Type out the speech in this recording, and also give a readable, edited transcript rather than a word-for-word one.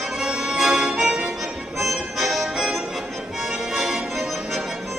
(no speech)